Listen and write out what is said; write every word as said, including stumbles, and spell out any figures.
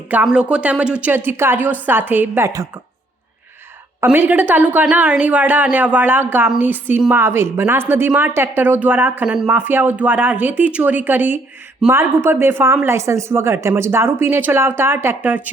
ગામ લોકો તેમજ ઉચ્ચ અધિકારીઓ સાથે બેઠક. અમીરગઢ તાલુકાના અરણીવાડા અને અવાડા ગામની સીમમાં આવેલ બનાસ નદીમાં ટ્રેક્ટરો દ્વારા ખનન માફિયાઓ દ્વારા રેતી ચોરી કરી માર્ગ ઉપર બેફામ, લાયસન્સ વગર તેમજ દારૂ પીને ચલાવતા ટ્રેક્ટર.